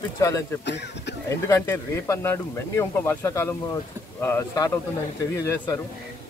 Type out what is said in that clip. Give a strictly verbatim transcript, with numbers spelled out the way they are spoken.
ఇప్పించాలని చెప్పి, ఎందుకంటే రేపన్నాడు మళ్ళీ ఇంకో వర్షాకాలం స్టార్ట్ అవుతుందని తెలియజేస్తారు.